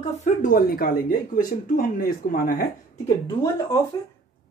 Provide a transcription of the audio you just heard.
का फिर डुअल निकालेंगे, इक्वेशन 2 हमने इसको माना है, ठीक है। Dual of